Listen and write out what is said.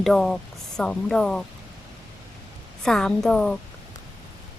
ดอกสองดอก สามดอก